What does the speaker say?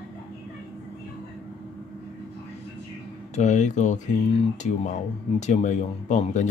就係呢個天照卯，唔知有咩用，不過唔緊要。